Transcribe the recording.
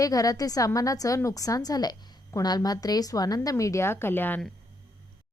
घरातील सामानाचं नुकसान झालंय. कुणाल म्हात्रे, स्वानंद मीडिया, कल्याण.